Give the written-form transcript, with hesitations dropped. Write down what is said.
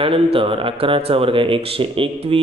त्यानंतर 11चा वर्ग आहे 121.